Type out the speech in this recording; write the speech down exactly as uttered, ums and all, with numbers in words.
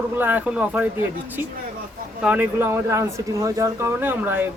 এখন অফারে দিয়ে দিচ্ছি, কারণ এগুলো আমাদের আনসেটিং হয়ে যাওয়ার কারণে আমরা।